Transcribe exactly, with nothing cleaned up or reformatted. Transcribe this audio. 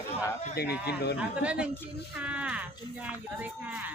มันจังได้กินโดน เอาก็ได้หนึ่งชิ้นค่ะ คุณยายอยู่เลยค่ะ